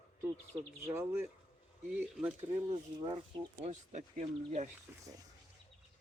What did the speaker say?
Тут саджали і накрили зверху ось таким ящиком.